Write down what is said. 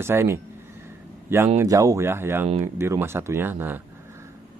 Saya ini yang jauh ya, yang di rumah satunya. Nah,